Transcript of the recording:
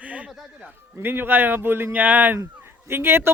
Hindi nyo kaya habulin yan. Sige, ito.